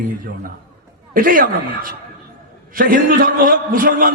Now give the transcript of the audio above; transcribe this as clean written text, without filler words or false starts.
নিয়ে যেও না। এটাই আমরা বলছি। সে হিন্দু ধর্ম হোক, মুসলমান।